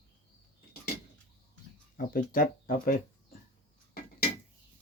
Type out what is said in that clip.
เอาไปจัด เอาไป